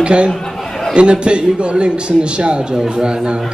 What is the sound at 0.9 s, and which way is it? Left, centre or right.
A man's voice, right.